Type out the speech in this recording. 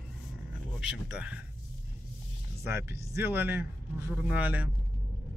В общем-то, запись сделали в журнале.